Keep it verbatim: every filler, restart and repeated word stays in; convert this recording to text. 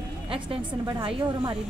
Extension बढ़ाई और हमारी।